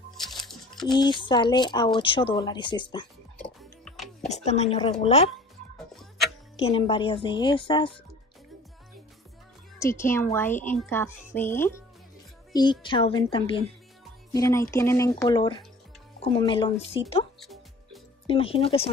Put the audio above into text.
Y sale a $8 esta. Es tamaño regular. Tienen varias de esas. DKNY en café. Y Calvin también. Miren, ahí tienen en color como meloncito. Me imagino que son